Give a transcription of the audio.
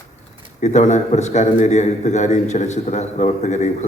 ഇത്തവണ പുരസ്കാരം നേടിയ എഴുത്തുകാരെയും ചലച്ചിത്ര പ്രവർത്തകരെയും.